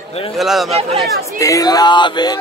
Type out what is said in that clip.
Η Ελλάδα με Still loving.